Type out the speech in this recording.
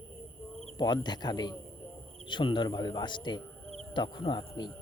পথ দেখাবে সুন্দরভাবে বাঁচতে, তখনও আপনি।